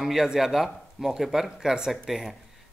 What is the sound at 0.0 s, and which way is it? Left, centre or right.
Speech, centre.